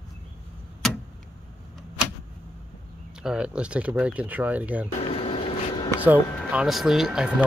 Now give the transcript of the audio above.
All right, let's take a break and try it again. So honestly, I have no